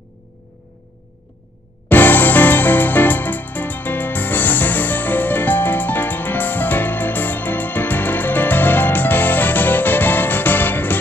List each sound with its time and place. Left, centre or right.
1.9 s music: left